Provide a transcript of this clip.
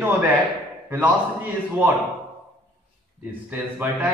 Know that velocity is what? Distance by time.